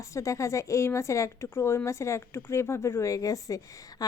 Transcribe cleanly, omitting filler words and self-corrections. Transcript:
দেখা যায় এই মাছের এক টুকরো ওই মাছের এক টুকরো এভাবে রয়ে গেছে।